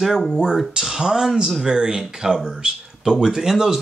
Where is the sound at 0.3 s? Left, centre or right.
Centre.